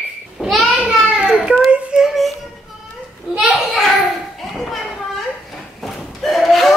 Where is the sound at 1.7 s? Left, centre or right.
Right.